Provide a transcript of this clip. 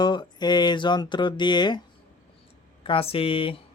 এই যন্ত্র দিয়ে কাঁচি।